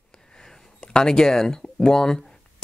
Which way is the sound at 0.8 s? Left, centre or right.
Centre.